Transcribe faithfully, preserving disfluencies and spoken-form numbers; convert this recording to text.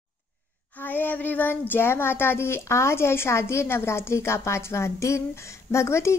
Hi everyone, जय माता दी। आज है शारदीय नवरात्रि का पांचवा दिन। भगवती।